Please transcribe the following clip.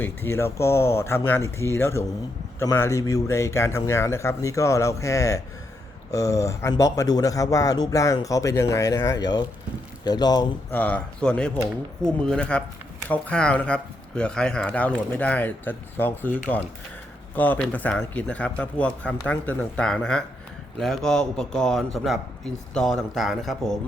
อีกทีแล้วก็ทำงานอีกทีแล้วถึงจะมารีวิวในการทำงานนะครับ นี่ก็เราแค่unbox มาดูนะครับว่ารูปร่างเขาเป็นยังไงนะฮะเดี๋ยวลองส่วนในผงคู่มือนะครับคร่าวๆนะครับเผื่อใครหาดาวน์โหลดไม่ได้จะลองซื้อก่อน ก็เป็นภาษาอังกฤษนะครับก็พวกคำตั้งเตือนต่างๆนะฮะแล้วก็อุปกรณ์สำหรับ install ต่างๆนะครับผม